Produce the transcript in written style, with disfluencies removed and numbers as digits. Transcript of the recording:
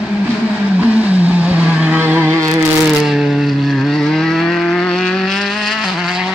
(no speech)